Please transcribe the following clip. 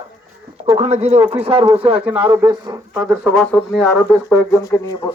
ওখানে যিনি অফিসার বসে আছেন, আরো বেশ তাদের সভাসদ নিয়ে আরো বেশ কয়েকজনকে নিয়ে বসে।